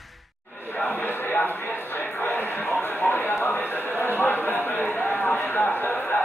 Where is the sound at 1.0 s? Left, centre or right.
Left.